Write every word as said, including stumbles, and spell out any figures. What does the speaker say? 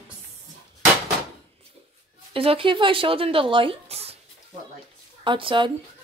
Is it okay if I show them the lights? What lights? Outside.